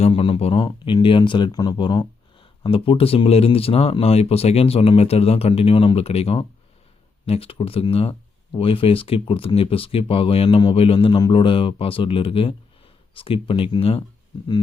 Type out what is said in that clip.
தான் பண்ண போகிறோம். இந்தியான்னு செலக்ட் பண்ண போகிறோம். அந்த பூட்டு சிம்பிள் இருந்துச்சுன்னா நான் இப்போ செகண்ட் சொன்ன மெத்தட் தான் கண்டினியூவாக நம்மளுக்கு கிடைக்கும். நெக்ஸ்ட் கொடுத்துக்குங்க. Wifi skip கொடுத்துக்குங்க. இப்போ ஸ்கிப் ஆகும், ஏன்னா மொபைல் வந்து நம்மளோட பாஸ்வேர்டில் இருக்குது. ஸ்கிப் பண்ணிக்கோங்க.